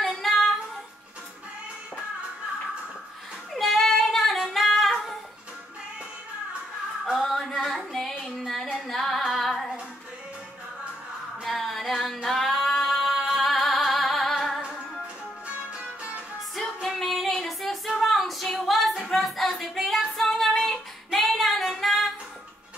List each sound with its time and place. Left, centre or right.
0.0 s child singing: centre
3.5 s child singing: centre
7.2 s a sound: centre
8.8 s female singing: centre
11.4 s female singing: centre
12.3 s singing: centre
12.7 s music: centre
15.4 s music: right
16.8 s music: centre